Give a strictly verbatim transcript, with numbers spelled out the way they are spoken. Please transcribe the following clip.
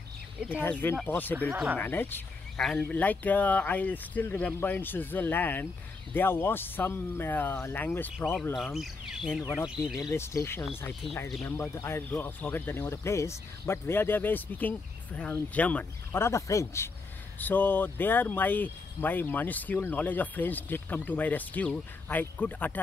It, it has been possible to manage. And like uh, I still remember in Switzerland, there was some uh, language problem in one of the railway stations. I think I remember, the, I forget the name of the place, but where they were speaking um, German or rather French. So there my, my minuscule knowledge of French did come to my rescue. I could utter